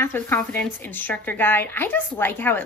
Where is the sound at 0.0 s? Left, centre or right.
Centre.